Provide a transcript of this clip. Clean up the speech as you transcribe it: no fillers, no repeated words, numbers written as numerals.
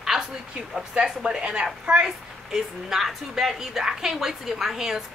Absolutely cute. Obsessed with it. And that price is not too bad either. I can't wait to get my hands